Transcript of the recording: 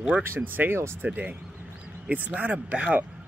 Works in sales today. It's not about